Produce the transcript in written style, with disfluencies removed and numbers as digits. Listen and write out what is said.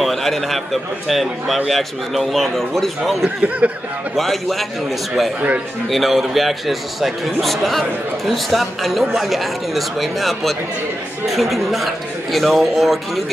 I didn't have to pretend. My reaction was no longer, what is wrong with you? Why are you acting this way? Right. You know, the reaction is just like, can you stop? Can you stop? I know why you're acting this way now, but can you not? You know, or can you get